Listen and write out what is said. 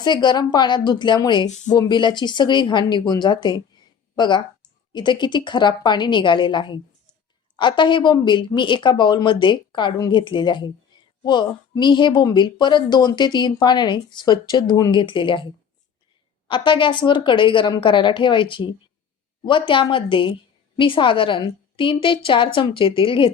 असे गरम पाण्यात धुतल्यामुळे बोंबिलाची सगळी घाण निघून जाते. बघा, इथे किती खराब पाणी निघालेलं आहे. आता हे बोंबील मी एका बाउलमध्ये काढून घेतलेले आहे व मी हे बोंबील परत 2 ते 3 पाण्याने स्वच्छ धुवून घेतलेले आहे. आता गॅसवर कढई गरम करायला ठेवायची व त्यामध्ये मी साधारण 3 ते 4 चमचे तेल घेतले.